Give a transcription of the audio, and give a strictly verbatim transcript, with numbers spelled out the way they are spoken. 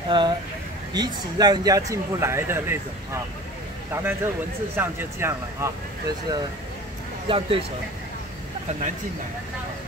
呃，彼此让人家进不来的那种啊。当然，这文字上就这样了啊，就是让对手很难进来。